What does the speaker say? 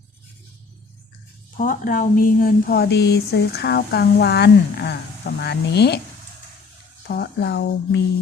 เพราะเรามีเงินพอดีซื้อข้าวกลางวัน ประมาณนี้ เพราะเรามี